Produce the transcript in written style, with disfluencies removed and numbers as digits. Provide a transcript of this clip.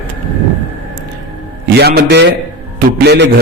यामध्ये तुटलेले घर.